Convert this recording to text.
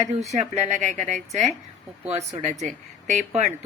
दिवशी आपल्याला काय करायचं आहे? उपवास सोडायचे. ते पण.